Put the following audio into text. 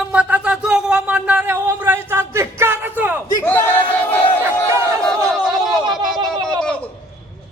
मताचा जोगवा मानणाऱ्या ओमराजेचा धिक्कार असो, धिक्कार असो.